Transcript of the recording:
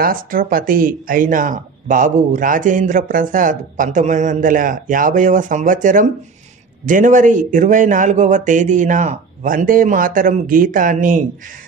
రాష్ట్రపతి అయిన బాబు రాజేంద్ర ప్రసాద్ 1950వ సంవత్సరం జనవరి 24వ తేదీన వందే మాతరం గీతాన్ని.